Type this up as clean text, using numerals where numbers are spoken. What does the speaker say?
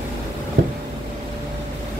(no speech)